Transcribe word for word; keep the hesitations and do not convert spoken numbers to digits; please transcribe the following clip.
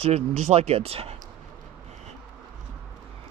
Just like it.